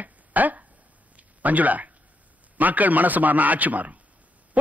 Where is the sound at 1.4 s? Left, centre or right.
Right.